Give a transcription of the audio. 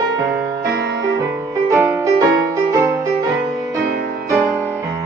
(no speech)